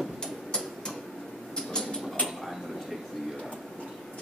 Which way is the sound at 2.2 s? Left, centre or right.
Centre.